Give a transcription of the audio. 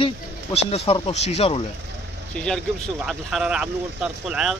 واش الناس فرطوا في الشجار ولا؟ شجار قبسوا عاد الحرارة عملوا طرطقوا.